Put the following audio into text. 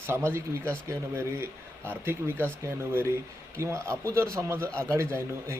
सामाजिक विकास केन वेरी, आर्थिक विकास केन वेरी, किंवा आपू जर समाज आगाडी जायनो.